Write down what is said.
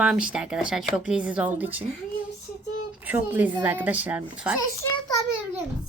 İşte arkadaşlar, çok leziz olduğu için. Çok leziz arkadaşlar mutfak. Şuraya atabilir misin?